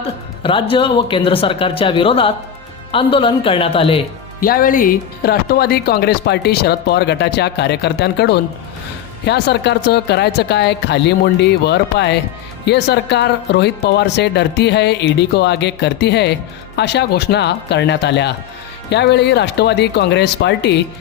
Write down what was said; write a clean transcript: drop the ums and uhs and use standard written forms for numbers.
राज्य व केंद्र सरकारच्या विरोधात आंदोलन करण्यात आले. यावेळी राष्ट्रवादी काँग्रेस पार्टी शरद पवार गटाच्या कार्यकर्त्यांकडून ह्या सरकारचं करायचं काय, खाली मुंडी वर पाय, ये सरकार रोहित पवार से डरती है, ईडी को आगे करती है, अशा घोषणा करण्यात आल्या. यावेळी राष्ट्रवादी काँग्रेस पार्टी.